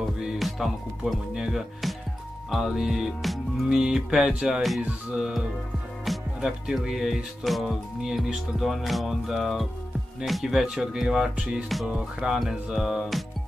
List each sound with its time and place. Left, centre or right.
0.4 s speech: centre
3.6 s speech: centre
6.0 s speech: centre